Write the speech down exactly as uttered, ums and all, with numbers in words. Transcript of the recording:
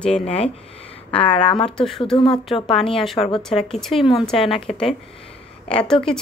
যে নেয়। আর আমার তো শুধুমাত্র পানি আর শরবত ছাড়া কিছুই মন চায় না খেতে। এত কিছু।